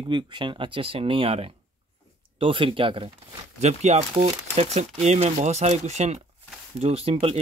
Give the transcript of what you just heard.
भी क्वेश्चन अच्छे से नहीं आ रहे हैं तो फिर क्या करें। जबकि आपको सेक्शन ए में बहुत सारे क्वेश्चन जो सिंपल।